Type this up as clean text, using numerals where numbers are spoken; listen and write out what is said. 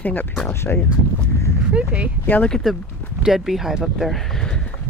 Thing up here, I'll show you. Creepy. Yeah, look at the dead beehive up there.